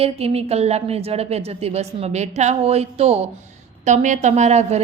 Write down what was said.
કિમી કલાકની ઝડપે જતી બસમાં બેઠા હોય તો તમે તમારા ઘરે.